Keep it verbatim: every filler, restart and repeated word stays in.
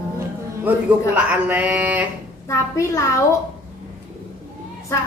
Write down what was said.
Lo digo kulakan neh. Tapi lauk. Sak.